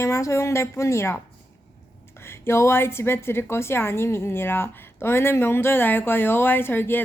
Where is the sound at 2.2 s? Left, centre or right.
Left.